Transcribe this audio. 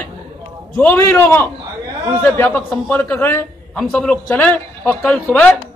जो भी लोग हों उनसे व्यापक संपर्क करें, हम सब लोग चलें और कल सुबह।